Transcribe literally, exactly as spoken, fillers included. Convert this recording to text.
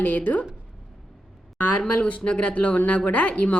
లేదు. నార్మల్ ఉష్ణోగ్రతలో ఉన్నా కూడా ఈ మొక్క.